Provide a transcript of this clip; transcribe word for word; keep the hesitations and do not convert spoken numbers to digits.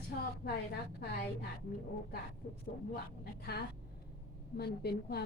ชอบใครรักใครอาจมีโอกาสสุขสมหวังนะคะ มันเป็นความ